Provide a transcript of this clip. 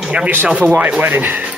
You have yourself a white wedding.